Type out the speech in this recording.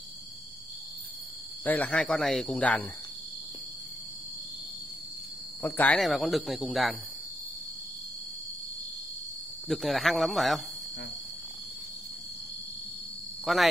Đây là hai con này cùng đàn. Con cái này và con đực này cùng đàn. Đực này là hăng lắm phải không? Con này.